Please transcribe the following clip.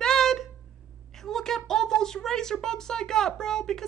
And look at all those razor bumps I got, bro, because